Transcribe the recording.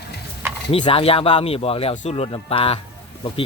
มีสามอย่างบ้ามีบอกแล้วสู้รสน้ำปลาบักพริก